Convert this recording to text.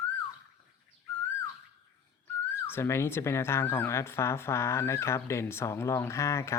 ส่วนใบนี้จะเป็นแนวทางของแอดฟ้าฟ้านะครับ เด่น 2 รอง 5 ครับ